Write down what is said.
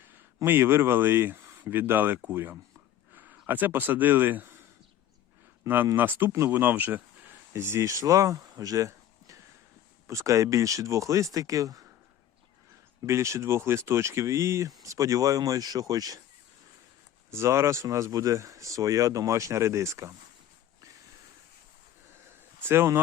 Ми її вирвали і віддали курям. А це посадили на наступну, вона вже зійшла, вже пускає більше двох листиків, більше двох листочків. І сподіваємось, що хоч зараз у нас буде своя домашня редиска. Це у нас.